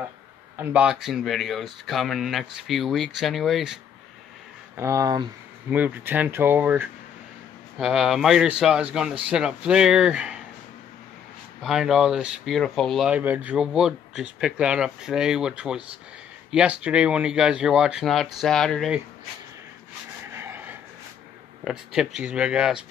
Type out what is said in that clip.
Unboxing videos to come in the next few weeks anyways. Move the tent over. Miter saw is going to sit up there behind all this beautiful live edge wood. Just picked that up today, which was yesterday when you guys are watching that, Saturday. That's Tipsy's big ass.